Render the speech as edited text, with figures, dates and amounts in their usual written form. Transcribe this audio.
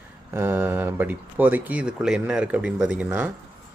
but இப்போதைக்கு இதுக்குள்ளே என்ன இருக்குது அப்படின்னு பார்த்தீங்கன்னா,